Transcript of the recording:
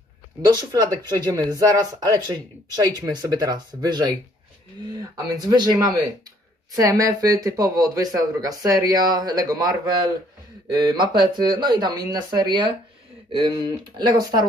Do szufladek przejdziemy zaraz, ale przejdźmy sobie teraz wyżej. A więc wyżej mamy CMF-y, typowo 22 seria, Lego Marvel, Muppety, no i tam inne serie. Lego Star